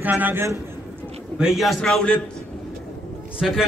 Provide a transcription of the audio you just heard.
ሀገር በየ12 ሰከንድ።